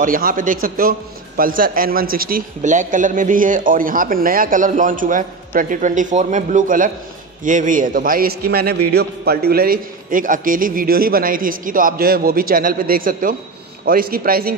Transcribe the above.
और यहाँ पे देख सकते हो पल्सर N160 black colour में भी है और यहाँ पे नया कलर लॉन्च हुआ है 2024 में, ब्लू कलर ये भी है। तो भाई इसकी मैंने वीडियो पर्टिकुलरली एक अकेली वीडियो ही बनाई थी इसकी, तो आप जो है वो भी चैनल पे देख सकते हो। और इसकी प्राइसिंग।